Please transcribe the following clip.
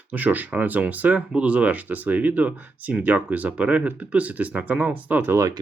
Ну що ж, а на цьому все. Буду завершити своє відео. Всім дякую за перегляд. Підписуйтесь на канал, ставте лайки.